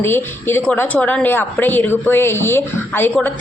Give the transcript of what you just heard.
ఇది కూడా చూడండి అప్పుడే ఇరిగిపోయాయి. అది కూడా.